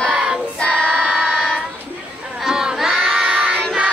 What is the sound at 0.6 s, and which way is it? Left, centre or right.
Child singing, left.